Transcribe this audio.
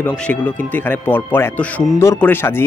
এবং সেগুলো কিন্তু এখানে পরপর এত সুন্দর করে সাজিয়ে।